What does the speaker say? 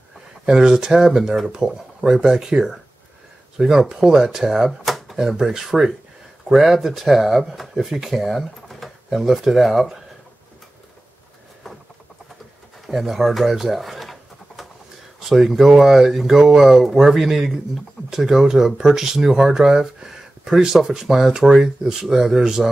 And there's a tab in there to pull right back here. So you're going to pull that tab and it breaks free. Grab the tab if you can and lift it out, and the hard drive's out. So you can go wherever you need to go to purchase a new hard drive. Pretty self-explanatory. There's